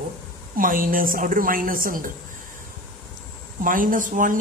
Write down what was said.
Minus, അവിടെ ഒരു minus ഉണ്ട്, മൈനസ് 1.